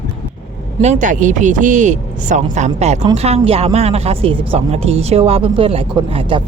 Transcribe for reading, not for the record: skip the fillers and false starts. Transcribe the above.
เนื่องจาก EP ที่ 238 ค่อนข้างยาวมากนะคะ 42 นาที เชื่อว่าเพื่อนๆ หลายคนอาจจะ